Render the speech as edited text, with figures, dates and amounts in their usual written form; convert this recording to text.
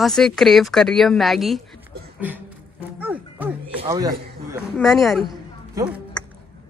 से क्रेव कर रही है मैगी। मैं नहीं आ रही। क्यों?